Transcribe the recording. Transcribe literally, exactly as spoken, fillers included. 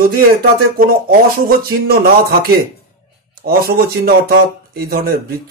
যদি এটাতে কোনো অশুভ চিহ্ন না থাকে, অশুভ চিহ্ন অর্থাৎ এই ধরনের বৃত্ত।